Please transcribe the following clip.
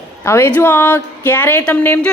હવે જુઓ, ક્યારે તમને એમ જો.